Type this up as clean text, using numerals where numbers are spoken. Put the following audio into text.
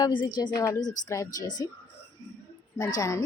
Visit చేసే వాళ్ళు subscribe చేసి మన ఛానల్ని.